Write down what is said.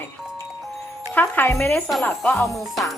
ถ้าใครไม่ได้สลักก็เอามือสาง